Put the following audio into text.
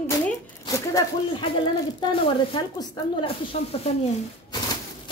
جنيه. وكده كل الحاجة اللي أنا جبتها أنا وريتها لكم. استنوا، لا في شنطه ثانية اهي.